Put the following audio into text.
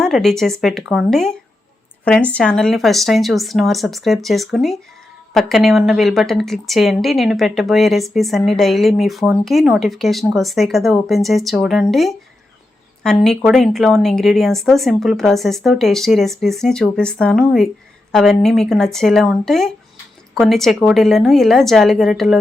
Ready చేసి పెట్టుకోండి. Friends, ఛానల్ని ఫస్ట్ టైం చూస్తున్న వారు సబ్స్క్రైబ్ చేసుకుని పక్కనే ఉన్న bell button click చేయండి. నేను పెట్టబోయే రెసిపీస్ అన్నీ డైలీ మీ ఫోన్కి నోటిఫికేషన్కి వస్తాయి కదా, ఓపెన్ చేసి చూడండి. అన్నీ కూడా ఇంట్లో ఉన్న ఇంగ్రీడియంట్స్తో సింపుల్ ప్రాసెస్తో టేస్టీ రెసిపీస్ని చూపిస్తాను. అవన్నీ మీకు నచ్చేలా ఉంటే కొన్ని చెకోడీలను ఇలా జాలిగరిటలో.